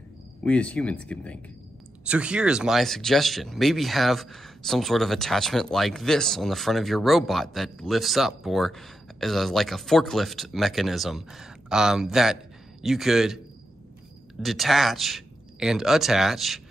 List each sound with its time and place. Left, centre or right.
0.5 s speech: centre
14.4 s speech: centre